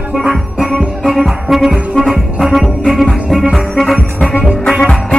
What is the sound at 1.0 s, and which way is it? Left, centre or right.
Music, centre.